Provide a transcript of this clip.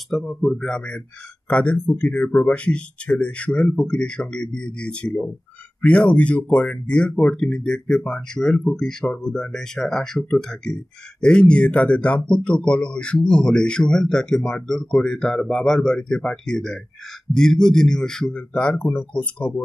মোস্তফাপুর গ্রামের কাদের ফকিরের প্রবাসী ছেলে সোহেল ফকিরের সঙ্গে বিয়ে দিয়েছিল। প্রিয়া অভিযোগ করেন, বিয়ের পর তিনি দেখতে পান সোহেল ফকির সর্বদা নেশায় আসক্ত থাকে। এই নিয়ে তাদের দাম্পত্য কলহ শুরু হলে সোহেল তাকে মারধর করে তার বাবার বাড়িতে পাঠিয়ে দেয়। দীর্ঘদিনেও সোহেল তার কোনো খোঁজ খবর।